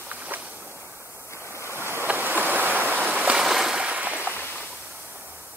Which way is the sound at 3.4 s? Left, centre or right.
Centre.